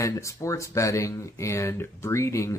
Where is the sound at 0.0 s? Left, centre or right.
Left.